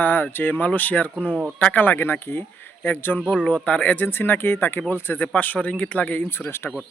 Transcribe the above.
যে মালয়েশিয়ার কোনো টাকা লাগে নাকি। একজন বলল তার এজেন্সি নাকি তাকে বলছে যে 500 রিঙ্গিত লাগে ইন্স্যুরেন্সটা করতে।